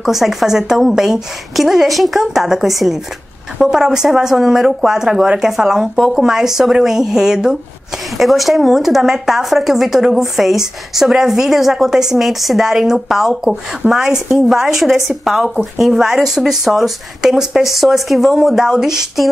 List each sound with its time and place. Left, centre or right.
0.0 s speech: centre